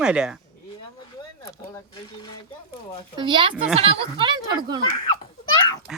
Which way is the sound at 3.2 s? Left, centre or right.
Right.